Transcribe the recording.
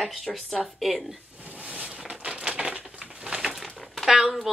Extra stuff in. Found